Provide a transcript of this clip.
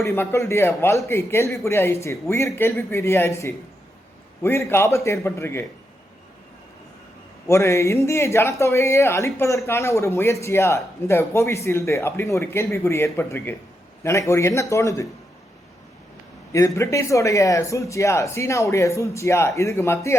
மக்களுடைய வாழ்க்கை கேள்விக்குறியாயிடுச்சு, உயிர் கேள்விக்குறியாயிடுச்சு, உயிருக்கு ஆபத்து ஏற்பட்டிருக்கு. ஒரு இந்திய ஜனத்தொகையே அழிப்பதற்கான ஒரு முயற்சியா இந்த கோவிஷீல்டு அப்படின்னு ஒரு கேள்விக்குறி ஏற்பட்டிருக்கு. எனக்கு ஒரு என்ன தோணுது, இது பிரிட்டிஷோடைய சூழ்ச்சியா, சீனாவுடைய சூழ்ச்சியா, இதுக்கு மத்திய